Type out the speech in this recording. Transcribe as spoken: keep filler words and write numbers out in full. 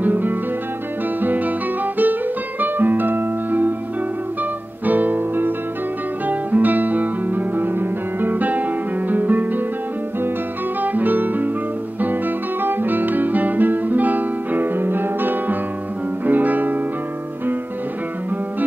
(no speech)